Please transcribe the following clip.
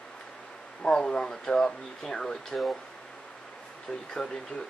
Marbled on the top, and you can't really tell until you cut into it.